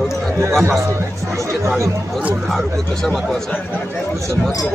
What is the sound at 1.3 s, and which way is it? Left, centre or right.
Speech, right.